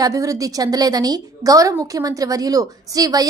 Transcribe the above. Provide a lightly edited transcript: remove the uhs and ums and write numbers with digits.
అభివృద్ధి చెందలేదని గౌరవ ముఖ్యమంత్రి వర్యులు శ్రీ వై.